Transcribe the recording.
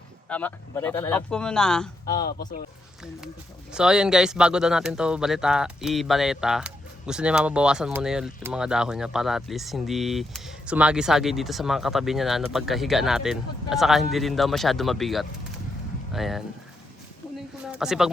Tama, balita na lang. Off ko muna. Ah, paso. So ayun guys, bago daw natin to ibaleta, gusto niya mama bawasan muna yung mga dahon niya para at least hindi sumagi-sagi dito sa mga katabi niya na ano, pagkahiga natin. At saka hindi rin daw masyado mabigat. Ayan. Kasi pag